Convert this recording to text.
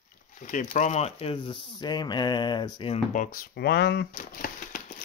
Okay, promo is the same as in box 1.